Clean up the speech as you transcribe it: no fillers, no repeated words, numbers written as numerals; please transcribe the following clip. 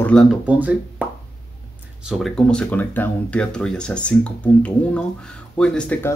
Orlando Ponce sobre cómo se conecta a un teatro, ya sea 5.1 o en este caso.